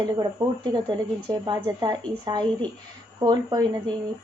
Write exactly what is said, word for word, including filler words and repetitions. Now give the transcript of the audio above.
కూడా పూర్తిగా తొలగించే బాధ్యత ఈ సాయిది. కోల్పోయినది.